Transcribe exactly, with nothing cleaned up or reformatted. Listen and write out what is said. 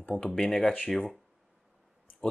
Um ponto bem negativo.